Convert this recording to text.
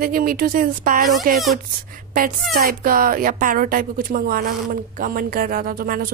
कि मीठू से इंस्पायर होके कुछ पेट्स टाइप का या पैरोट टाइप का कुछ मंगवाना का मन कर रहा था, तो मैंने।